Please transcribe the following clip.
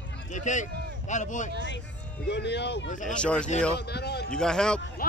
JK, that a boy. We go, Neo. It's yours, Neo. You got help.